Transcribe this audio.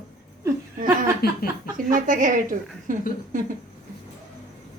చిన్నత్తకే పెట్టు.